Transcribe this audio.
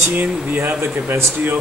Machine, we have the capacity of